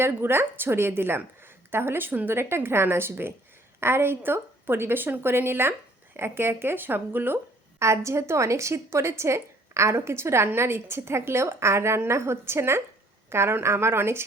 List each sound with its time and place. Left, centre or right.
0.0 s speech: right
7.8 s a woman's voice: right